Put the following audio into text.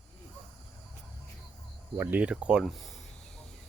สวัสดีทุกคน